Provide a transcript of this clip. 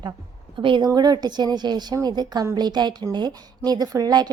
അപ്പോൾ ഇതും കൂടെ ഒട്ടിച്ചതിന് ശേഷം ഇത് കംപ്ലീറ്റ് ആയിട്ടുണ്ട്. ഇനി ഇത് ഫുള്ളായിട്ട്.